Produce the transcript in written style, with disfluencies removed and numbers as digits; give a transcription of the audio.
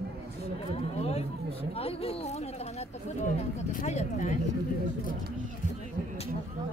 아이고, 오늘 또 하나 또 버리고 간 것도 살렸다.